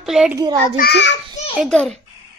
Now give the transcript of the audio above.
Plate गिरा दी थी इधर।